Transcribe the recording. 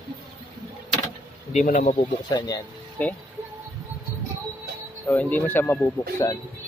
Hindi mo na mabubuksan yan. Okay? So, hindi mo siya mabubuksan.